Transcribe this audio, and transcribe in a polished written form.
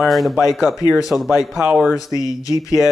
Wiring the bike up here so the bike powers the GPS.